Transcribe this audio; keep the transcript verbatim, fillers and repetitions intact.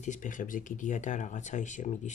ფეხებზე კიდია და რაღაცა ისე მიდის.